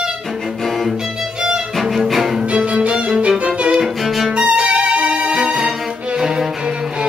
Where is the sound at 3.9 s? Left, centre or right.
Centre.